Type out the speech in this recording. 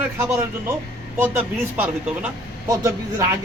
খাবারের জন্য পদ্মা ব্রিজ পার হইতে হবে না, পদ্মা ব্রিজের আগে।